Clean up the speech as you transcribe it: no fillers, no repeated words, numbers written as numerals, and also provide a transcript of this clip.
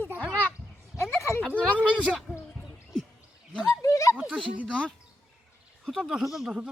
এমনি খালি। আমি রাগ হয়ে গেছে। কত শিখি 10 17 17 17।